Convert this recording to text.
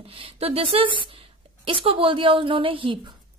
तो this is, इसको बोल दिया उन्होंने हीप।